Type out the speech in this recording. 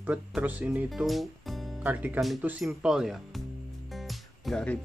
Terus ini tuh kardigan itu simple ya, nggak ribet.